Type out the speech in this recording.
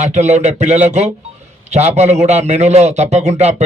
హాస్టల్లో ఉండే పిల్లలకు చేపలు కూడా మెనూలో తప్పకుండా.